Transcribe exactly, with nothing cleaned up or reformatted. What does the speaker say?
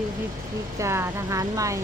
พี่พี่จ่าทหารใหม่